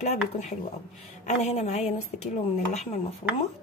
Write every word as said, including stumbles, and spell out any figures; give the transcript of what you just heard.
شكلها بيكون حلو قوي. أنا هنا معايا نص كيلو من اللحمة المفرومه.